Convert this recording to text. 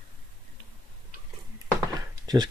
Just